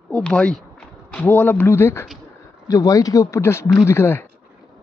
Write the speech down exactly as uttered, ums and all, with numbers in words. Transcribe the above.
ओ भाई, वो वाला ब्लू देख जो वाइट के ऊपर जस्ट ब्लू दिख रहा है।